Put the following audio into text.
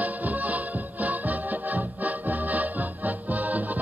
(no speech)